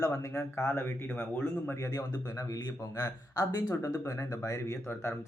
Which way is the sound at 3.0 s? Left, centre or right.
Left.